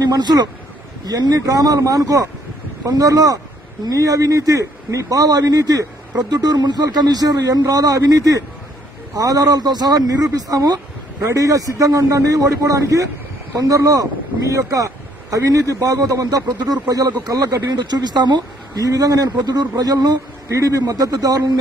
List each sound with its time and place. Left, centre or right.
0.0 s a man's voice: right
18.9 s a man's voice: right
20.4 s a man's voice: right